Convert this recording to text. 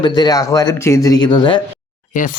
ഇതിന് ആഹ്വാനം ചെയ്തിരിക്കുന്നത്.